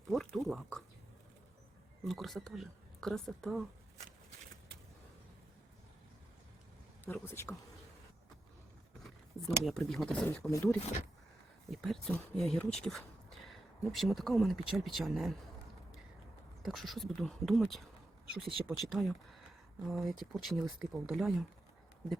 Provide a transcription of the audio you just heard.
Портулак. Ну, красота же. Красота. Розочка. Знову я прибігла до своїх помідорів, і перцю, і огірочків. В общем, така у мене печаль печальна. Так що щось буду думати, щось ще почитаю. Ці порчені листки повдаляю. Де.